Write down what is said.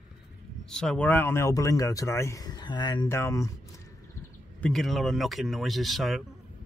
So we're out on the old Berlingo today, and been getting a lot of knocking noises, so